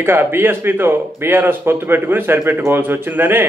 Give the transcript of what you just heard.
ఇక బీఎస్పీతో బీఆర్ఎస్ పొత్తు పెట్టుకుని సరిపెట్టుకోవాల్సి వచ్చిందని.